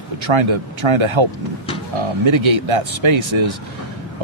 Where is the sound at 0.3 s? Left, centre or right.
Right.